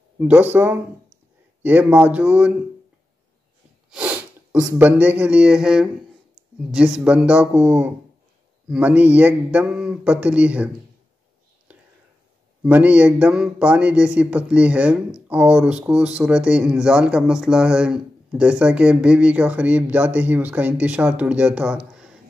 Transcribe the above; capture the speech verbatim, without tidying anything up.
दोस्तों, ये माजून उस बंदे के लिए है जिस बंदा को मनी एकदम पतली है, मनी एकदम पानी जैसी पतली है और उसको सूरत इंजाल का मसला है, जैसा कि बीवी का करीब जाते ही उसका इंतशार टूट जाता।